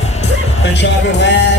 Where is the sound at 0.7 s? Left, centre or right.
Left.